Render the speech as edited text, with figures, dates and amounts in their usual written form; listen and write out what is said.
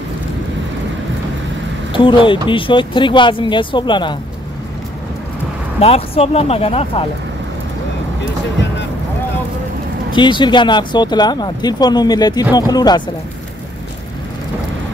4 oy, 5 oy tirik vaznga hisoblanadi. Narx hisoblanmagan hali. Kelishilgan narx sotiladi. Telefon nomerlari telefon qilaverasizlar.